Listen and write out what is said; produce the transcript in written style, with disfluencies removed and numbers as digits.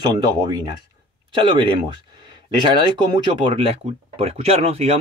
Son dos bobinas. Ya lo veremos. Les agradezco mucho por escucharnos, digamos.